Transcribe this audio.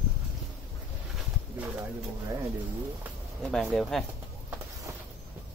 Đưa lại cho bộ rễ này đều dưới. Để bàn đều ha.